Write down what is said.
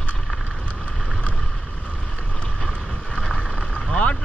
Hard.